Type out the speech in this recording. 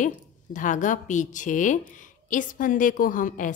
धागा पीछे, इस फंदे को हम ऐसे।